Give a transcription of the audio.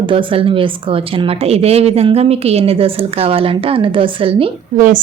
దోశలను వేసుకోవచ్చు అనమాట. ఇదే విధంగా మీకు ఎన్ని దోశలు కావాలంటే అన్ని దోశల్ని.